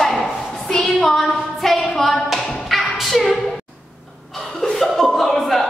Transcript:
Scene one, take one, action! Oh, that was that.